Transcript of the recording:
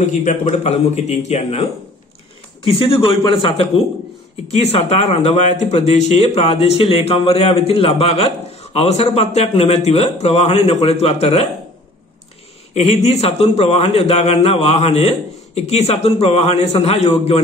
කීපයක් ඔබට පළමුව කෙටියෙන් කියන්නම්. කිසිදු ගොවිපළ සතෙකු එකී සතා රඳවා ඇති ප්‍රදේශයේ ප්‍රාදේශීය ලේකම්වරයා වෙතින් ලබාගත් අවසර පත්‍රයක් නොමැතිව ප්‍රවාහනය නොකළ යුතු අතර, එහිදී සතුන් ප්‍රවාහනය යොදා ගන්නා වාහනය එකී සතුන් ප්‍රවාහනය සඳහා යෝග්‍ය.